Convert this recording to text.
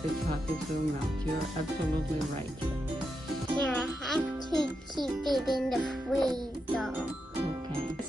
It's hot, it will melt. You're absolutely right. Here, I have to keep it in the freezer. Okay.